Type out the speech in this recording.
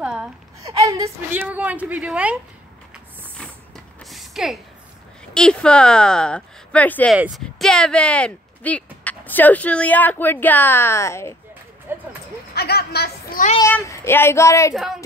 And in this video we're going to be doing skate. Aoife versus Devin, the socially awkward guy. I got my slam. Yeah, you got her.